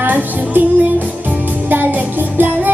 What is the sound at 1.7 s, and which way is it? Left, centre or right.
Music, right.